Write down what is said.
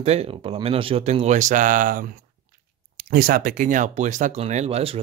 Por lo menos yo tengo esa pequeña apuesta con él, ¿vale? Sobre